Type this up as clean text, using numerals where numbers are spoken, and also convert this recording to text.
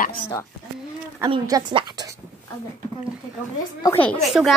That stuff. I mean, just that. Okay, so guys.